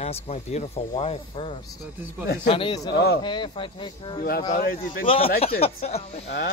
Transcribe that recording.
Ask my beautiful wife first. Honey, is it okay if I take her? You have already been collected.